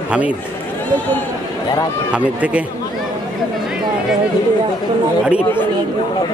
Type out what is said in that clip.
হামিদ, হামিদ থেকে আরিফ।